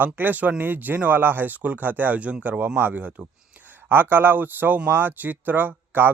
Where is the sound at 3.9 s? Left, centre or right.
Right.